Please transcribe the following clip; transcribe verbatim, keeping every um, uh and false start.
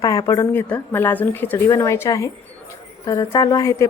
पाया पडून घेतं. मला अजून खिचडी बनवायची आहे, तर चालू आहे ते.